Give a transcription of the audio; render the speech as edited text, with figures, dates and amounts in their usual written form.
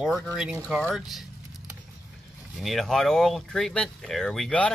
More greeting cards. You need a hot oil treatment? There we got